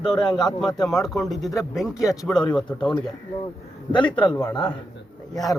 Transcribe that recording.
ಹಂಗೆ ಆತ್ಮಹತ್ಯೆ ಮಾಡ್ಕೊಂಡಿದ್ದಿದ್ರೆ ಬೆಂಕಿ ಹಚ್ಬಿಡೋರು ಇವತ್ತು ಟೌನ್ಗೆ. ದಲಿತರಲ್ವಾ ಅಣ್ಣ? ಯಾರು?